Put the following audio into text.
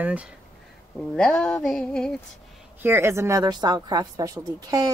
Love it. Here is another Stylecraft Special DK.